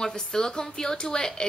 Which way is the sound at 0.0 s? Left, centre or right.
Centre.